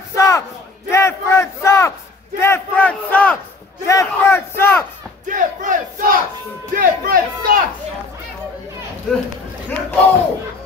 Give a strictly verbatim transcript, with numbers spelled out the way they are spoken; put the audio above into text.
Socks! Different socks! Different socks! Different socks! Different socks! Different socks! Oh!